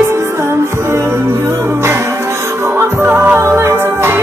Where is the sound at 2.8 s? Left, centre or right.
Right.